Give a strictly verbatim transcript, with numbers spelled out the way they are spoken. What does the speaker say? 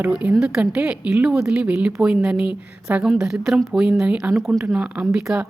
ఎందుకంటే ఇల్లు వదిలి వెళ్ళిపోయిందని, సగం దరిద్రం పోయిందని అనుకుంటున్న అంబిక.